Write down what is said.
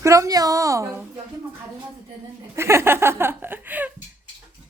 그럼요. 여기만 가려놔도 되는데.